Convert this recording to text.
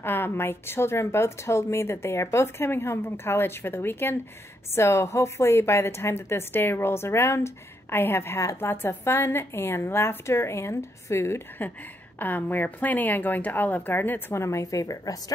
My children both told me that they are both coming home from college for the weekend, so hopefully by the time that this day rolls around, I have had lots of fun and laughter and food. We're planning on going to Olive Garden. It's one of my favorite restaurants.